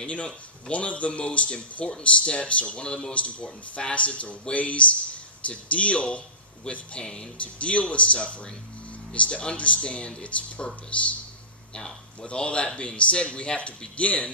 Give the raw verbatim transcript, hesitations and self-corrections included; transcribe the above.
And you know, one of the most important steps or one of the most important facets or ways to deal with pain, to deal with suffering, is to understand its purpose. Now, with all that being said, we have to begin.